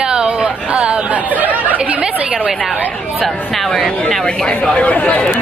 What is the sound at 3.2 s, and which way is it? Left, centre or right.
Speech, centre.